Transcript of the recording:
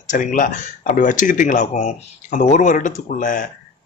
சரிங்களா? அப்படி வச்சுக்கிட்டீங்களாக்கும் அந்த ஒரு வருடத்துக்குள்ளே.